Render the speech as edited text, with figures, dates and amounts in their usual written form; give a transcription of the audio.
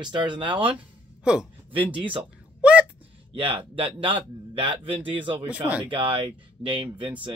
Who stars in that one? Who? Vin Diesel. What? Yeah, not that Vin Diesel. We found a guy named Vincent.